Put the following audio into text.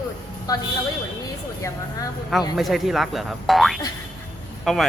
ตอนนี้เราก็อยู่ที่ศูนย์ยามาฮ่าคุณ เอ้าไม่ใช่ที่รักเหรอครับ เอาใหม่